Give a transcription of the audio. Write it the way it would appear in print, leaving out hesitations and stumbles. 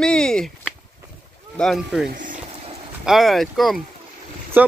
Me, Don Prince. Alright, come. So.